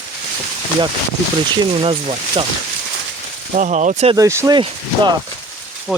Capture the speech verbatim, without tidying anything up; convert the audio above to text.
Як цю причину назвати. Так. Ага, оце дійшли. Так.